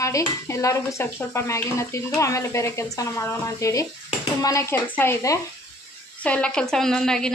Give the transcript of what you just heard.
ಮಾಡಿ ಎಲ್ಲರಿಗೂ ಸ್ವಲ್ಪ ಸ್ವಲ್ಪ ಮ್ಯಾಗಿನ ತಿಂದು ಆಮೇಲೆ ಬೇರೆ ಕೆಲಸನ ಮಾಡೋಣ ಅಂತೇಳಿ. ತುಂಬಾ ಕೆಲಸ ಇದೆ. ಸೊ ಎಲ್ಲ ಕೆಲಸ ಒಂದೊಂದಾಗಿ.